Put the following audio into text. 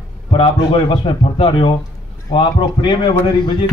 पर आप लोगों रे वश में फरता रह्यो, वो आपरो प्रेम है वणे री वजह।